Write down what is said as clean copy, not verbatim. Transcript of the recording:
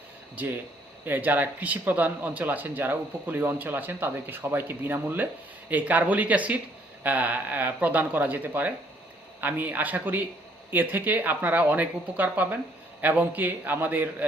যে যারা কৃষি প্রধান অঞ্চল আছেন, যারা উপকূলীয় অঞ্চল আছেন, তাদেরকে সবাইকে বিনামূল্যে এই কার্বলিক অ্যাসিড প্রদান করা যেতে পারে। আমি আশা করি এ থেকে আপনারা অনেক উপকার পাবেন এবং কি আমাদের।